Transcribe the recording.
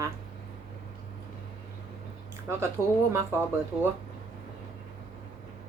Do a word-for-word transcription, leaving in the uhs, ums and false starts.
เลาก็โทรมาขอเบอร์โทร